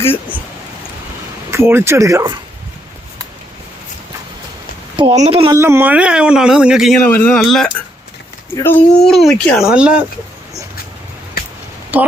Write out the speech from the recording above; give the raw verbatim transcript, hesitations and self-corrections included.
പൊളിച്ചെടുക്കാം. ഇപ്പോൾ വന്നപ്പോൾ നല്ല മഴ ആയതുകൊണ്ടാണ് നിങ്ങൾക്ക് ഇങ്ങനെ വരുന്നത്. നല്ല ഇടതൂർന്ന് നിൽക്കുകയാണ്. നല്ല.